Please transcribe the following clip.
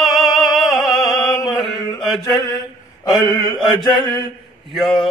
अल अजल अल अजल या।